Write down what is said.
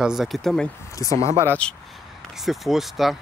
Casas aqui também, que são mais baratas que se fosse, tá?